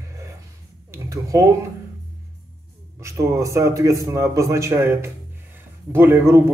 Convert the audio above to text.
To hone, что соответственно обозначает более грубую.